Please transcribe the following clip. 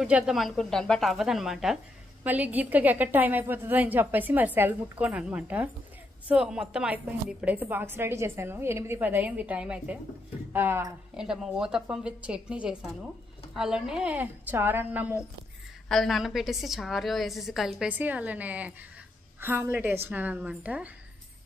చేద్దాం అనుకుంటాను, బట్ అవ్వదనమాట. మళ్ళీ గీతకి ఎక్కడ టైం అయిపోతుందో అని చెప్పేసి మరి సెల్ ముట్టుకోను అనమాట. సో మొత్తం అయిపోయింది. ఇప్పుడైతే బాక్స్ రెడీ చేశాను. 8:10 అయింది టైం అయితే. ఏంటమ్మా ఊతప్పం విత్ చట్నీ చేశాను. అలానే చారన్నము అలా నానబెట్టేసి చారు వేసేసి కలిపేసి అలానే ఆమ్లెట్ వేసినాను అనమాట.